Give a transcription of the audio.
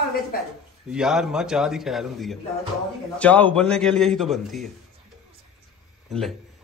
यार माँ, चाह दी खैर होंदी है, चाह उबलने के लिए ही तो बनती है। ले।